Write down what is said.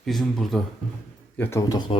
Bizim burada yataq otaqları.